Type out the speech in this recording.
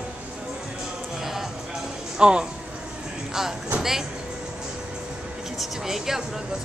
어. 아, 근데 이렇게 직접 얘기하고 그런 거.